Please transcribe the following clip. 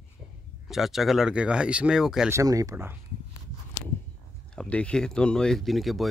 चाचा का लड़के का है, इसमें वो कैल्शियम नहीं पड़ा। अब देखिए दोनों एक दिन के बोए।